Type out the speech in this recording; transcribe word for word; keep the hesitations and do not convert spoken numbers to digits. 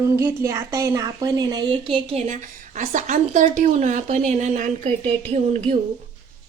घेतली. आता आहे ना आपण आहे ना एक एक आहे ना असं अंतर ठेवून आपण आहे ना नानकटे ठेवून घेऊ.